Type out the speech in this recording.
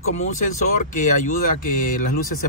Como un sensor que ayuda a que las luces se